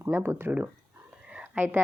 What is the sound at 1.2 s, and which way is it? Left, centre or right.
Whispering, centre.